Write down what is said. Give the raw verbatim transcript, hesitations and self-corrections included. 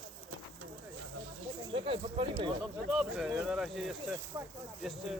Czekaj, podpalimy ją. Dobrze, dobrze. Ja na razie jeszcze, jeszcze.